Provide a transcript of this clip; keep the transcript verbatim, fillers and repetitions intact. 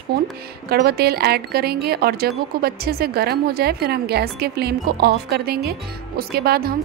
Spoon कड़वा तेल add करेंगे और जब वो खूब अच्छे से गर्म हो जाए फिर हम गैस के फ्लेम को ऑफ कर देंगे। उसके बाद हम।